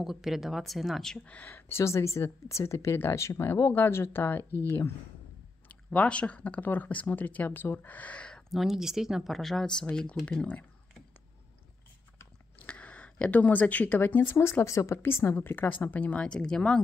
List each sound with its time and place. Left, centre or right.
0.0 s speech: centre
1.3 s speech: centre
1.7 s speech: left
5.9 s speech: centre
8.5 s speech: centre
12.5 s speech: centre